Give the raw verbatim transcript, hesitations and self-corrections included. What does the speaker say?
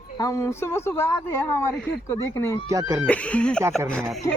हम सुबह सुबह आते हैं हमारे खेत को देखने. क्या करने, क्या करने आप?